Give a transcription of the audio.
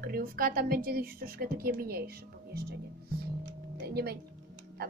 Kryjówka, tam będzie już troszkę takie mniejsze pomieszczenie. Nie będzie. Tam.